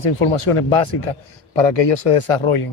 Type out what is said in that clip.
Informaciones básicas para que ellos se desarrollen.